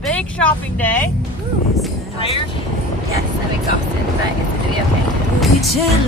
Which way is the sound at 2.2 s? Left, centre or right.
Centre.